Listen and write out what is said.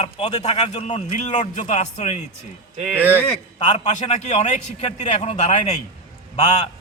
পদে থাকার জন্য নির্লজ্জতা আশ্রয় নিচ্ছে। তার পাশে নাকি অনেক শিক্ষার্থীরা এখনো দাঁড়ায় নাই বা।